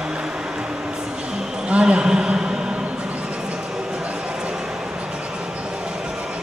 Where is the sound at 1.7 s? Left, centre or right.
Right.